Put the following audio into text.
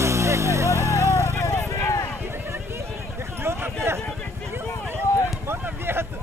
Meu tá aberto.